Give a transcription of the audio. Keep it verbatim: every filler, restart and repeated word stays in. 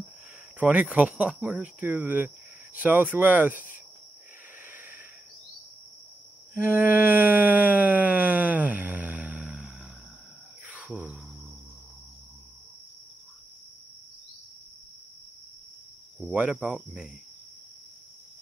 twenty kilometers to the southwest. Uh, what about me?